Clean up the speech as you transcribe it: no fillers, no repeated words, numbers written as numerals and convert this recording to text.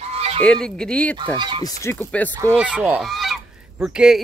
Ele grita, estica o pescoço, ó. Porque